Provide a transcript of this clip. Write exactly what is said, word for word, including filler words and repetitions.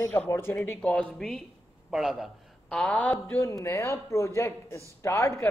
एक opportunity cost भी पढ़ा था। आप जो नया प्रोजेक्ट स्टार्ट कर।